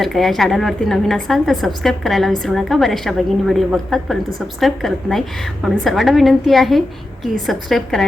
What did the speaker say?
जर का या चॅनलवरती नवीन असाल तर सबस्क्राईब करायला विसरू नका. बऱ्याचशा भगिनी व्हिडिओ बघतात परंतु सबस्क्राईब करत नाही, म्हणून सर्वांना विनंती आहे की सबस्क्राईब करायला.